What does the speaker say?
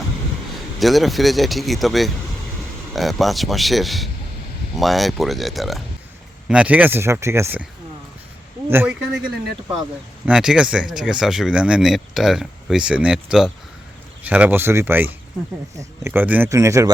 জেলেরা ফিরে যায় ঠিকই, তবে 5 মাসের মায়ায় পড়ে যায় তারা। না ঠিক আছে, সব ঠিক আছে। ওইখানে গেলে নেট পাওয়া যায়। না ঠিক আছে, ঠিক আছে, অসুবিধা নেই। নেটটা হয়েছে, নেট তো সারা বছরই পাই। এই কদিন একটু নেটের।